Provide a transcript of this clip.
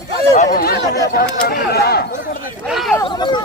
బాబు.